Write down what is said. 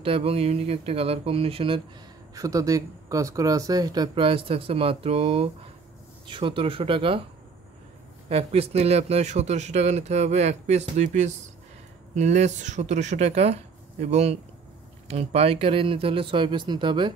এবং ইউনিক একটা কালার কম্বিনেশনের সুতা দিয়ে কাজ করা আছে। এটা প্রাইস থাকছে মাত্র 1700 টাকা। এক পিস নিলে আপনার 1700 টাকা নিতে হবে। এক পিস দুই পিস নিলে 1700 টাকা এবং পাইকারি নিতে হলে 6 পিস নিতে হবে।